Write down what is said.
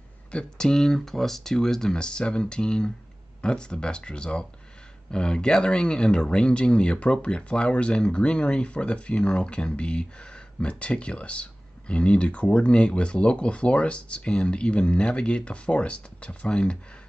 15 plus 2 wisdom is 17. That's the best result. Gathering and arranging the appropriate flowers and greenery for the funeral can be meticulous. You need to coordinate with local florists and even navigate the forest to find